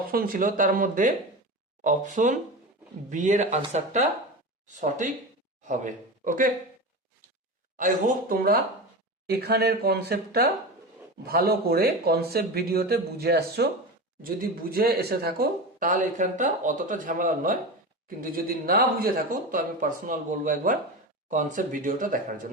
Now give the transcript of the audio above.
Option ছিল, তার মধ্যে অপশন বি এর আনসারটা সঠিক হবে। ওকে, I hope তোমরা এখানের কনসেপ্টটা ভালো করে কনসেপ্ট ভিডিওতে বুঝে আসছো। যদি বুঝে এসে থাকো, তাহলে এখানটা অতটা ঝামেলার নয়, কিন্তু যদি না বুঝে থাকো, তো আমি পার্সোনাল বলবো একবার কনসেপ্ট ভিডিওটা দেখার জন্য।